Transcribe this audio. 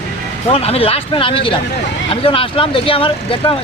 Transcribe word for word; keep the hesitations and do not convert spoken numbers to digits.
তখন আমি last man আমি ছিলাম। আমি যখন আসলাম, দেখি আমার দেখলাম।